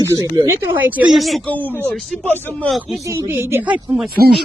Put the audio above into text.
Пішли. Не трогайте. Вони- Ты, сука, умничаешь, съебался нахуй, сука. Іди, Іди, іди, хай помочь.